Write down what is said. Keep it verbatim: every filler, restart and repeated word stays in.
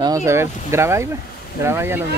Vamos a ver, graba ahí, ve. Graba ahí a los